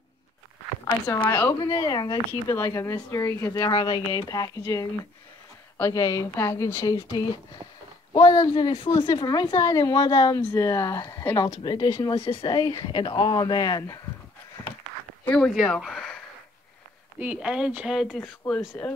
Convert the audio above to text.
Alright, so I opened it and I'm gonna keep it like a mystery because they don't have like a packaging, like a package safety. One of them's an exclusive from Ringside and one of them's an Ultimate Edition, let's just say. And oh man, here we go. The Edgeheads exclusive.